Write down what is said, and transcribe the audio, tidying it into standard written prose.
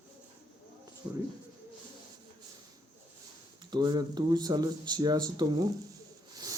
Sorry, 2002 সালের 86তম।